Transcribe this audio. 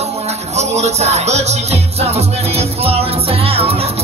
Somewhere I can hold her tight, but she lives on the 20th floor of town.